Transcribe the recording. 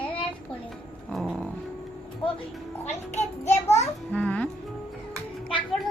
করে। ও। কলকে দেবো। হুম। তারপর।